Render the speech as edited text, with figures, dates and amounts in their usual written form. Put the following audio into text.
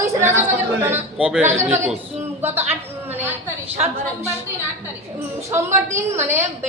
হয়েছে রাজারবাগের ঘটনা। কবে রাজারবাগে নিখোঁজ? গত 8 মানে 7 সোমবার দিন মানে।